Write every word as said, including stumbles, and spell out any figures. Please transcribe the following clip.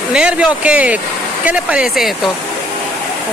¿Nervio o qué? ¿Qué le parece esto?